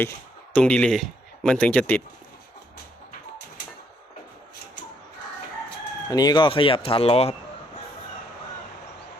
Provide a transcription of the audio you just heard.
ตรงดีเลย์มันถึงจะติด อันนี้ก็ขยับฐานล้อครับ